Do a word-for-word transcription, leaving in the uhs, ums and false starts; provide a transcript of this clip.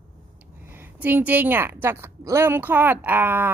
จริงๆอ่ะจะเริ่มคลอดอ่า